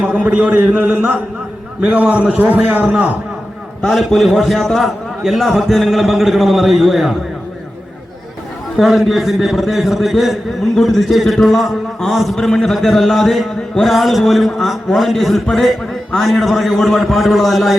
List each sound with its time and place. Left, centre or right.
0.0 s a man's voice: centre
3.8 s a man's voice: centre
8.8 s a man's voice: centre